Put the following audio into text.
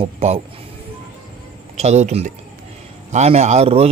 ముప్పావు చదువుతుంది. ఆమె 6 రోజులు.